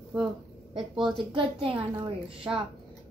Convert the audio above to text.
Well, it's a good thing I know where your shop.